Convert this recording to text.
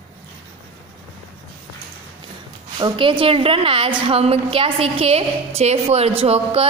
Okay children, आज हम क्या सीखे? J for joker.